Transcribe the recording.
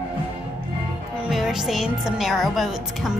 We were seeing some narrow boats come